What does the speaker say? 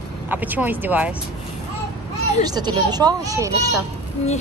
А почему издеваюсь? Что ты любишь овощи или что?